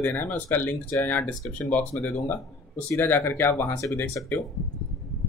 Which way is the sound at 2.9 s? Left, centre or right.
Left.